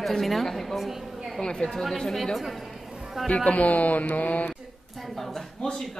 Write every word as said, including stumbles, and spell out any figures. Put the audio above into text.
Terminado. Con, con efectos de sonido y como no... Música.